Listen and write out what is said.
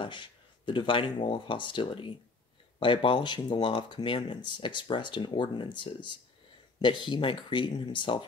The dividing wall of hostility, by abolishing the law of commandments expressed in ordinances, that he might create in himself.